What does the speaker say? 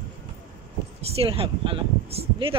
Still have a little.